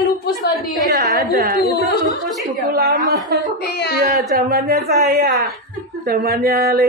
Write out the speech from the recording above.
Lupus tadi. Iya ada. Itu lupus buku lama. Iya, zamannya saya. Zamannya.